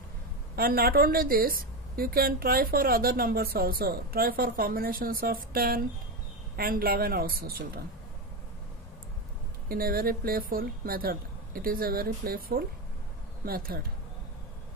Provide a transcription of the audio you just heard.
And not only this, you can try for other numbers also. Try for combinations of 10 and 11 also, children. In a very playful method. It is a very playful method.